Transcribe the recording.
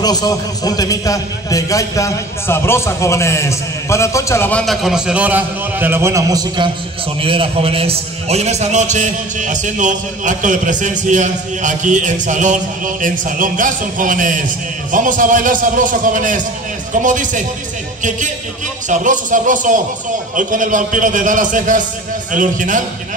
Sabroso, un temita de gaita sabrosa, jóvenes. Para toda la banda conocedora de la buena música sonidera, jóvenes. Hoy en esta noche, haciendo acto de presencia aquí en Salón Gasson, jóvenes. Vamos a bailar sabroso, jóvenes. Como dice, que sabroso, sabroso. Hoy con el vampiro de Dallas, Texas, el original.